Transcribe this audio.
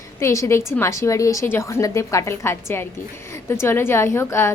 তো এসে দেখছি মাসি বাড়ি এসে জগন্নাথ দেব কাঁঠাল খাচ্ছে আর কি। তো চলো যাই হোক।